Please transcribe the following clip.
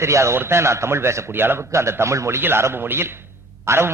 தெரியாத ஒருத்தன் நான் தமிழ் பேசக்கூடிய அளவுக்கு அந்த தமிழ் மொழியில், அரபு மொழியில், அரபு.